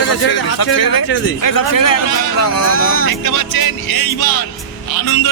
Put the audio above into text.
দেখতে পাচ্ছেন এইবার আনন্দ।